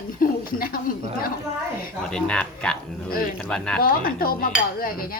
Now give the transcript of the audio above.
หมู่นำเนาะ บ่ได้นัดกันเฮ้ย คันว่านัด บ่ มันโทรมาบอกเอื้อยก็ยั